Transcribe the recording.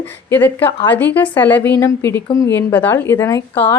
இதற்கு அதிக செலவீனம் பிடிக்கும் என்பதால் இதனை.